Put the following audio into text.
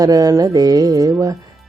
देवा.